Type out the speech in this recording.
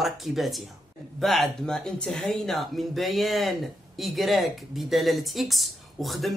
مركباتها. بعد ما انتهينا من بيان y بدلالة x وخدمنا.